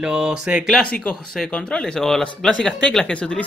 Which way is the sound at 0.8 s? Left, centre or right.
Centre.